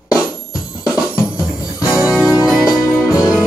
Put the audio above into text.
(no speech)